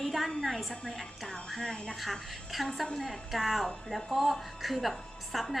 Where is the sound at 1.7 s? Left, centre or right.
Left.